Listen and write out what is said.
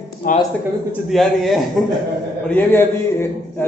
आज तक कभी कुछ दिया नहीं है और ये भी अभी।